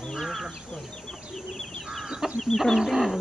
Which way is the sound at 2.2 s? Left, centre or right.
Centre.